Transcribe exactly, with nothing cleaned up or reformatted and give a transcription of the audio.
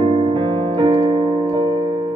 (no speech)